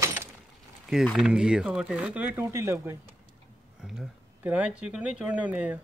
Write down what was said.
के जिंदगी है। तो ये टूटी लग गई। ग्रां च नहीं छोड़ने होने।